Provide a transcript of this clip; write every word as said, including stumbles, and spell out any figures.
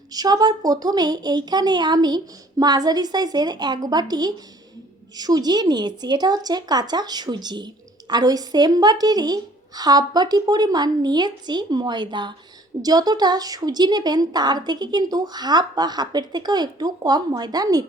সবার প্রথমে এইখানে আমি মাঝারি সাইজের এক বাটি সুজি নিয়েছি, এটা হচ্ছে কাঁচা সুজি। আর ওই সেম বাটিরই হাফ বাটি পরিমাণ নিয়েছি ময়দা। যতটা সুজি নেবেন তার থেকে কিন্তু হাফ বা হাফের থেকেও একটু কম ময়দা নিতে।